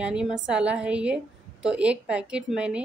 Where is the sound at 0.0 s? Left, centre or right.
Centre.